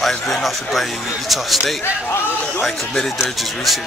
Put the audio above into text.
I've been offered by Utah State. I committed there just recently.